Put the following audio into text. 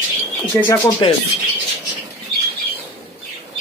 O que que acontece?